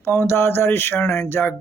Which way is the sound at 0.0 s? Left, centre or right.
Left.